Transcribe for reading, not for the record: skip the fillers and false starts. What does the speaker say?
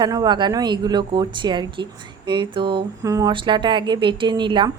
বাগানো এগুলো করছি আর কি। এই তো মশলাটা আগে বেটে নিলাম।